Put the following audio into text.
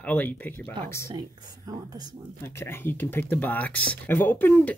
I'll let you pick your box. Oh, thanks. I want this one. Okay, you can pick the box. I've opened